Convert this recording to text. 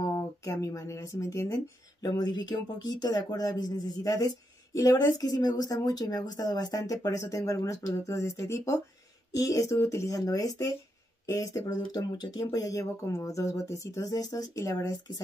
Que a mi manera, ¿sí me entienden? Lo modifiqué un poquito de acuerdo a mis necesidades y la verdad es que sí me gusta mucho y me ha gustado bastante, por eso tengo algunos productos de este tipo y estuve utilizando este producto mucho tiempo, ya llevo como dos botecitos de estos y la verdad es que